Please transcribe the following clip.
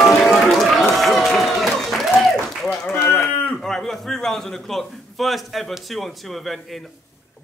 All right. We got 3 rounds on the clock. First ever 2-on-2 event in.